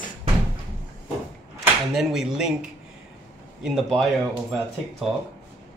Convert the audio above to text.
And then we link in the bio of our TikTok.